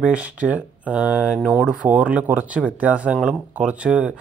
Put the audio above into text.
അപേക്ഷിച്ച് നോഡ് 4-ൽ കുറച്ച് വ്യത്യാസങ്ങളും കുറച്ച്